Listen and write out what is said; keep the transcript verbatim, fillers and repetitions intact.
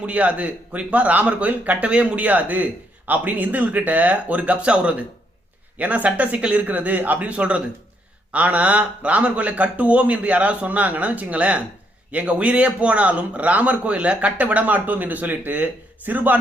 முடியாது, குறிப்பா ராமர் கோயில் கட்டவே முடியாது அப்படின்னு இந்துக்கள்கிட்ட ஒரு கப்சா விடுறது. ஏன்னா சட்ட சிக்கல் இருக்கிறது அப்படின்னு சொல்றது. ஆனா ராமர் கோயிலை கட்டுவோம் என்று யாராவது சொன்னாங்கன்னா வச்சுங்களேன், எங்க உயிரே போனாலும் ராமர் கோயிலை கட்ட விட மாட்டோம் என்று சொல்லிட்டு சிறுபான்மை.